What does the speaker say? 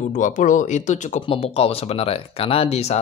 2020 itu cukup memukau sebenarnya, karena di saat